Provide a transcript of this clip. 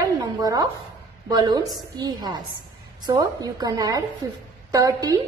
Number of balloons he has. So you can add 30.